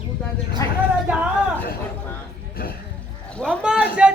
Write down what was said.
Maharaja, Uma.